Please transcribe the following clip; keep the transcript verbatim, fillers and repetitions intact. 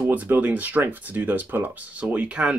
Towards building the strength to do those pull-ups. So what you can